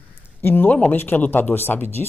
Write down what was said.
E normalmente quem é lutador sabe disso.